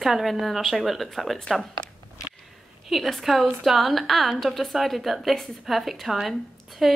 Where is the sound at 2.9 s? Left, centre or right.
Centre.